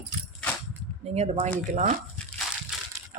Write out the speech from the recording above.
நீங்கள் அதை வாங்கிக்கலாம்.